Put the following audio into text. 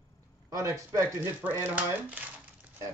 Unexpected hit for Anaheim.